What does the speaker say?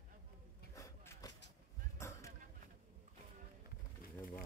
Eba.